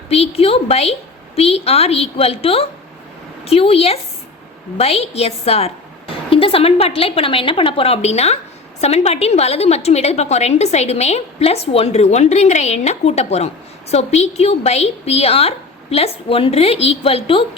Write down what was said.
PQ by PR equal to QS by SR. இந்த சமன்பாட்டில் இப்போ நம்ம என்ன பண்ண போகிறோம் அப்படின்னா, சமன்பாட்டின் வலது மற்றும் இடது பக்கம் ரெண்டு சைடுமே ப்ளஸ் ஒன்று, ஒன்றுங்கிற எண்ணை கூட்ட போகிறோம். So PQ by PR plus 1 equal to.